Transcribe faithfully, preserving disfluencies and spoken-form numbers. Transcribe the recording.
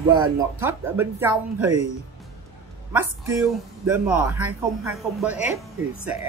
Về nội thất ở bên trong thì Max-Q đê em hai không hai không bê ép thì sẽ.